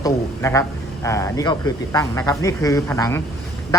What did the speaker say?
ตูนะครับนี่ก็คือติดตั้งนะครับ นี่คือผนัง